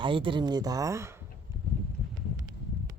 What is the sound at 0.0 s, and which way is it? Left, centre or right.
Speech, right.